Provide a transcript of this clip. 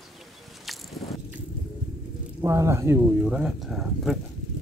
Walah yuyu rek, jangkrik.